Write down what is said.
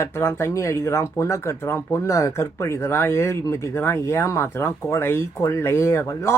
கட்டுறான், தண்ணி அடிக்கிறான், பொண்ணை கட்டுறான், பொண்ணை கற்பழிக்கிறான், ஏறி மிதிக்கிறான், ஏமாத்துறான், கொலை கொள்ளை எல்லா.